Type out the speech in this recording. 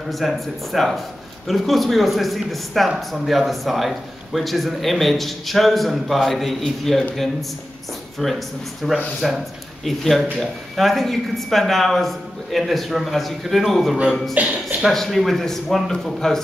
Represents itself. But of course we also see the stamps on the other side, which is an image chosen by the Ethiopians, for instance, to represent Ethiopia. Now I think you could spend hours in this room, as you could in all the rooms, especially with this wonderful poster.